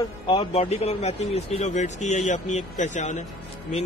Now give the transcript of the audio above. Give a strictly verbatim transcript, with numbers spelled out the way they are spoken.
और body colour matching इसकी जो वेट्स की है, ये अपनी एक पहचान है। मेन।